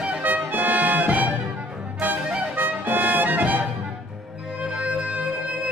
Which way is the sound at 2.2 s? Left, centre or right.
Centre.